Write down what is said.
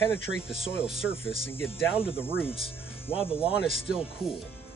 Penetrate the soil surface and get down to the roots while the lawn is still cool.